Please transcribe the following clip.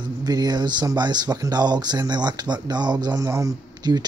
Videos, somebody's fucking dog saying they like to fuck dogs on YouTube.